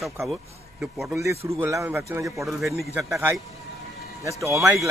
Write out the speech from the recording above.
সব খাবো। তো পটল দিয়ে শুরু করলাম, আমি ভাবছিলাম যে পটল ভেটনি কিছু একটা খাই, জাস্ট অমায়িক।